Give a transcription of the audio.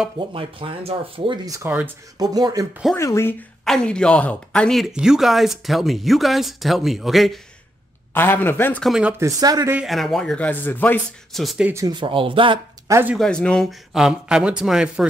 What my plans are for these cards, but more importantly, I need y'all help. I need you guys to help me. You guys to help me, okay? I have an event coming up this Saturday and I want your guys' advice, so stay tuned for all of that. As you guys know, I went to my first